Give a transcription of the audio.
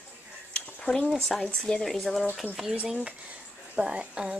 Putting the sides together is a little confusing, but